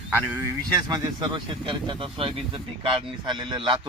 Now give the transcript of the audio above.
आणि विशेष म्हणजे सर्व शेतकऱ्याच्या आता सोयाबीनचं पीक काढणीस आलेलं लातूर.